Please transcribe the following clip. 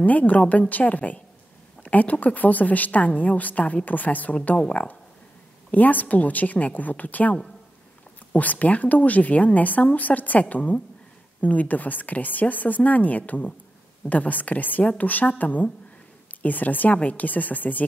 Не гробен червей. Ето какво завещание остави професор Доуел. И аз получих неговото тяло. Успях да оживя не само сърцето му, но и да възкреся съзнанието му, да възкреся душата му, изразявайки се с езика.